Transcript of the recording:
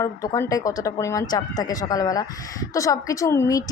দোকানটায় কতটা পরিমাণ চাপ থাকে সকালবেলা। তো সব কিছু মিটিয়ে।